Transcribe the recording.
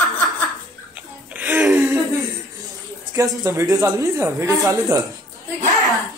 क्या सोचा, वीडियो चालू नहीं था? वीडियो चालू था। तो क्या हुआ?